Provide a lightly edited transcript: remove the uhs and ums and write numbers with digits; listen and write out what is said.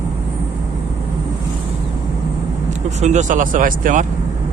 খুব সুন্দর চালাচ্ছে ভাইস্তে আমার।